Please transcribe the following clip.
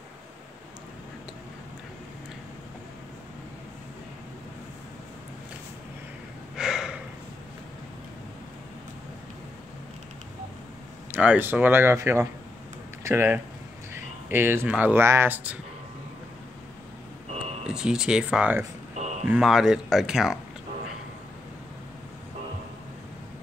Alright, so what I got for y'all today is my last GTA 5 modded account.